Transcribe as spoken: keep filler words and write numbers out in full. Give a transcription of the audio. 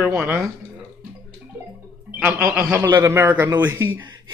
One, huh? I'm, I'm, I'm gonna let America know he.